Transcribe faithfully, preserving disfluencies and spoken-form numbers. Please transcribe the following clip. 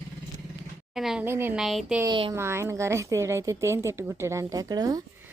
అండి, నిన్న అయితే మా ఆయన గారు అయితే ఏడైతే తేనె తిట్టుకుంటాడంటే అక్కడ.